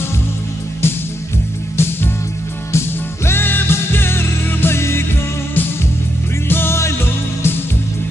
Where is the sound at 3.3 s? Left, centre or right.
Left.